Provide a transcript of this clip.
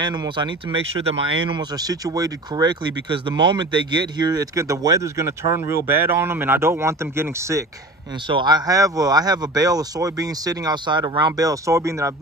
Animals, I need to make sure that my animals are situated correctly, because the moment they get here, the weather's going to turn real bad on them, and I don't want them getting sick. And so I have a bale of soybeans sitting outside, a round bale of soybean that